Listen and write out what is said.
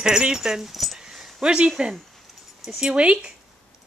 At Ethan. Where's Ethan? Is he awake?